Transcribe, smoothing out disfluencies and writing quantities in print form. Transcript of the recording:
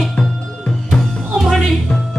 ও মানি।